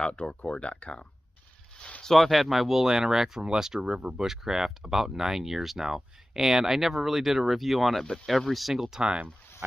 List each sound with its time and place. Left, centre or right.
0.0 s speech: left
2.0 s speech: centre
9.6 s speech: right